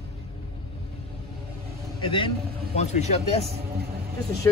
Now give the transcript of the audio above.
And then once we shut this, just to show